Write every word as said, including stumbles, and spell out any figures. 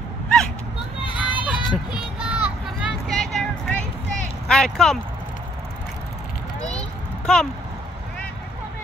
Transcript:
Come on, Come on, they're racing. All right, come. Come.